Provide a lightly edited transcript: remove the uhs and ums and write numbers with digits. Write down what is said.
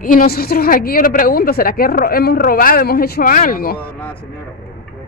Y nosotros aquí, yo le pregunto, ¿será que hemos robado, hemos hecho algo? No, nada, señora.